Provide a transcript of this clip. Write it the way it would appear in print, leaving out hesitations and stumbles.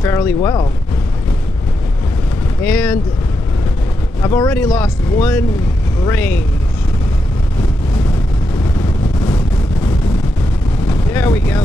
Fairly well. And I've already lost one range. There we go.